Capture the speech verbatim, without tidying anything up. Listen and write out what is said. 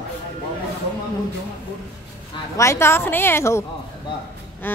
វាយតគ្នាគ្រូ។ បាទ។